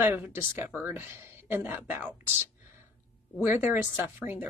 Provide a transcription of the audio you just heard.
I've discovered in that bout, where there is suffering,